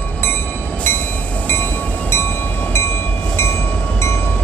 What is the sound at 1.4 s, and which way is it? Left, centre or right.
Train, left.